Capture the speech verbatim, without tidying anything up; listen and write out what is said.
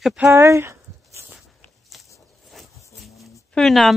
Kapau, Pounamu.